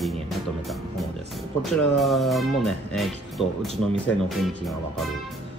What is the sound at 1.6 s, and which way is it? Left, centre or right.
Speech, centre.